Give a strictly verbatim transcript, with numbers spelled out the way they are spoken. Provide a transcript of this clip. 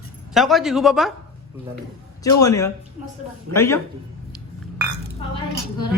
સાવ કોઈ ચીકુ બાપા, કેવું બન્યું? ખાઈ જાઓ.